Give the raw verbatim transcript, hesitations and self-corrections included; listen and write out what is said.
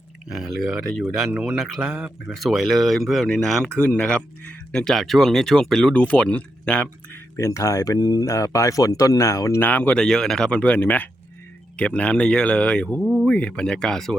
อ่าเรือก็จะอยู่ด้านนู้นนะครับสวยเลยเพื่อนๆในน้ำขึ้นนะครับ เนื่องจากช่วงนี้ช่วงเป็นฤดูฝนนะครับ เปลี่ยนถ่ายเป็นเอ่อปลายฝนต้นหนาวน้ำก็จะเยอะนะครับเพื่อนๆเห็นไหม เก็บน้ำได้เยอะเลยหูยบรรยากาศสวย